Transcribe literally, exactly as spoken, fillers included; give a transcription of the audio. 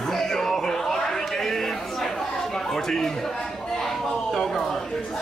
Yo, all three games. fourteen. Dog.